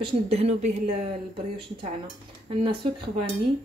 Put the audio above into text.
باش ندهنوا به البريوش نتاعنا. عندنا sucre vanillé.